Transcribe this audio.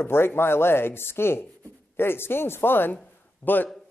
Break my leg skiing. Okay, skiing's fun, but